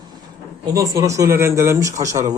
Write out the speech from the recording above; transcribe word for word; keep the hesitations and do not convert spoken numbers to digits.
Ondan sonra şöyle rendelenmiş kaşarımı.